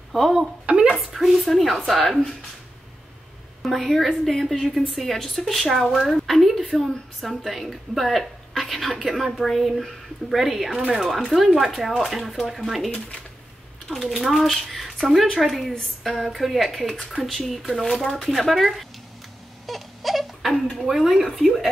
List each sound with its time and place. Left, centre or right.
0.1 s a woman's voice: centre
0.7 s a woman's voice: right
0.9 s a woman's voice: centre
3.6 s a woman's voice: centre
19.6 s crying: centre
20.9 s a woman's voice: centre